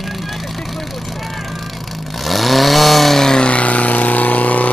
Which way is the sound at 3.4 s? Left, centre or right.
Left.